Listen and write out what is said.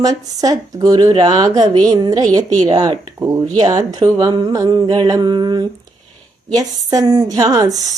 ಮತ್ಸದ್ಗುರು Raghavendra ಯತಿರಾಟ್ ಕುರ್ಯಾಧ್ರುವಂ ಮಂಗಳಂ. ಯಃ ಸಂಧ್ಯಾ.